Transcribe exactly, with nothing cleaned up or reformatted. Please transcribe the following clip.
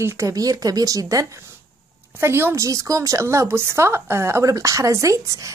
كبير كبير جدا. فاليوم جيتكم ان شاء الله بوصفه أو بالأحرى زيت.